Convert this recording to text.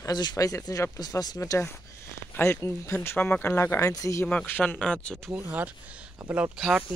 Also ich weiß jetzt nicht, ob das was mit der alten Schwamberg-Anlage 1, die hier mal gestanden hat, zu tun hat. Aber laut Karten